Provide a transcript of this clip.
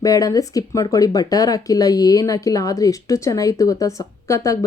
ಬೇಡ ಅಂದರೆ ಸ್ಕಿಪ್ ಮಾಡ್ಕೊಳ್ಳಿ. ಬಟರ್ ಹಾಕಿಲ್ಲ, ಏನು ಹಾಕಿಲ್ಲ, ಆದರೆ ಎಷ್ಟು ಚೆನ್ನಾಗಿತ್ತು ಗೊತ್ತಾ, ಸಖತ್ತಾಗಿ.